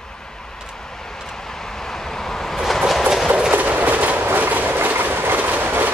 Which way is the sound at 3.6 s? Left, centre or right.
Right.